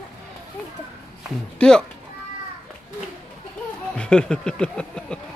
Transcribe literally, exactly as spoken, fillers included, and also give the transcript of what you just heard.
嗯，对。